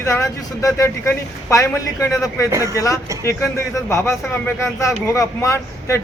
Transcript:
संविधानाची सुद्धा त्या ठिकाणी पायमल्ली करण्याचा प्रयत्न केला. एकंदरीतच बाबासाहेब आंबेडकरांचा घोर अपमान त्या.